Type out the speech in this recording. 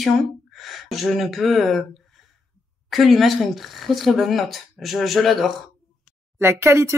Je ne peux que lui mettre une très très bonne note. Je l'adore. La qualité.